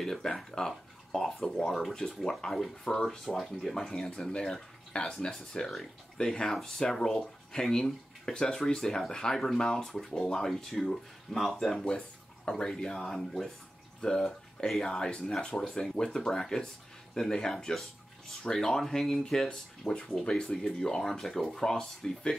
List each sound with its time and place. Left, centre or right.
0.0 s speech: centre
10.5 s speech: centre
12.4 s speech: centre
20.2 s speech: centre